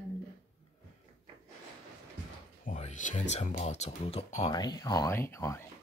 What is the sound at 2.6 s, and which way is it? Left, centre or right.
Speech, left.